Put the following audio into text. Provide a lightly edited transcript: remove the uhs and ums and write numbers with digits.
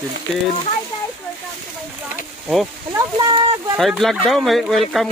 Tintin. Hi guys, welcome to my vlog. Oh. Hello vlog! Hi vlog daw, may welcome.